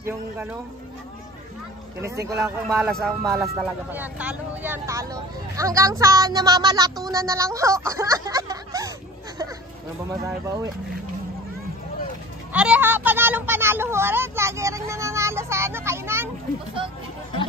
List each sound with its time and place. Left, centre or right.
0.0 s speech: centre
2.0 s speech: centre
10.2 s speech: centre
12.5 s speech: centre